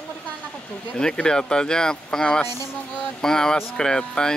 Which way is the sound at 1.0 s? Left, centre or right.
Centre.